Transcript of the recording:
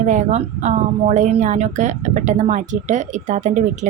വേഗം മോളെയും ഞാനുമൊക്കെ പെട്ടെന്ന് മാറ്റിയിട്ട് ഇത്താത്തന്റെ വീട്ടിൽ.